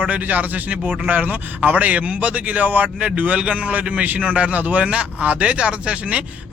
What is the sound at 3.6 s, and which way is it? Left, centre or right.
Speech, right.